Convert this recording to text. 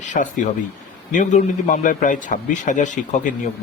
শাস্তি হবেই। নিয়োগ দুর্নীতি মামলায় প্রায় 26,000 শিক্ষকের নিয়োগ।